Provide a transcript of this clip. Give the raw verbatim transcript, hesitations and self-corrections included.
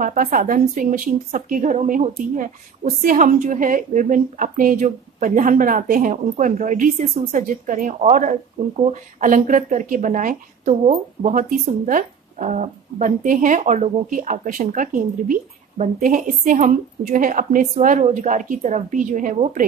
हमारे पास साधारण swing machine तो सबके घरों में होती है, उससे हम जो है विभिन्न अपने जो परिधान बनाते हैं उनको एम्ब्रॉयडरी से सुसज्जित करें और उनको अलंकृत करके बनाएं तो वो बहुत ही सुंदर बनते हैं और लोगों के आकर्षण का केंद्र भी बनते हैं। इससे हम जो है अपने स्वरोजगार की तरफ भी जो है वो प्रेरित।